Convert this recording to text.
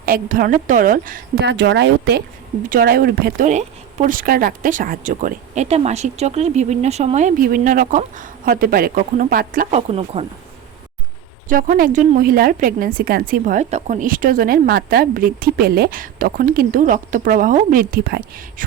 এক ধরনের তরল যা জরায়ুর ভেতরে পরিষ্কার রাখতে সাহায্য করে। এটা মাসিক চক্রের বিভিন্ন সময়ে বিভিন্ন রকম হতে পারে, কখনো পাতলা, কখনো ঘন। যখন একজন মহিলার প্রেগন্যান্সি কনসিভ হয় তখন ইস্ট্রোজেনের মাত্রা বৃদ্ধি পেলে তখন কিন্তু রক্ত প্রবাহ বৃদ্ধি পায়।